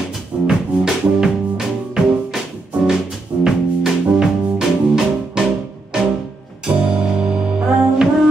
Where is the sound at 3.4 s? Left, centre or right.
Centre.